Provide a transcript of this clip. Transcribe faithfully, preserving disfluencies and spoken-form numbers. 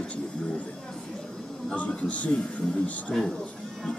City of Jorvik. As you can see from these stalls, you